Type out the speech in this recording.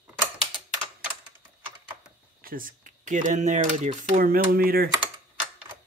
Just get in there with your 4mm.